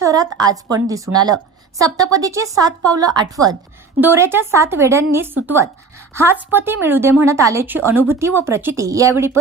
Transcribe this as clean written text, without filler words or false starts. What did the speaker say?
शहरात आज पण दिसून आलं. सप्तपदीची सात पावलं आठवत, दोऱ्याच्या सात वेड्यांनी सुतवत, हाच पती मिळू दे म्हणत आल्याची अनुभूती व प्रचिती यावेळी.